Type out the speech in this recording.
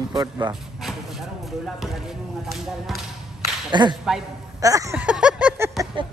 Import ba? Ito tarong dula para di mo mga tanggal ha. Sa 5.